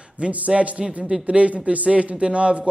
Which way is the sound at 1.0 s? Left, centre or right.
Right.